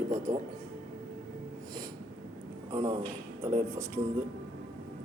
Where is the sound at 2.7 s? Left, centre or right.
Centre.